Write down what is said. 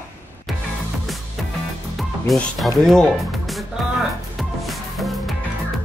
よし、食べよう。食べたい。